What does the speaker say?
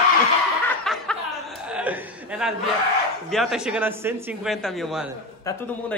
É nada, Biel. O Biel tá chegando a 150 mil, mano. Tá todo mundo